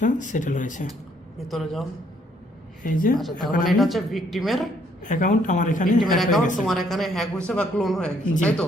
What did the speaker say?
Settle হয়েছে। ভিতরে যাও। এই যে। আচ্ছা, তার মানে এটা হচ্ছে ভিকটিমের অ্যাকাউন্ট আমার এখানে ভিকটিমের অ্যাকাউন্ট তোমার এখানে হ্যাক হয়েছে বা ক্লোন হয়ে গেছে, তাই তো?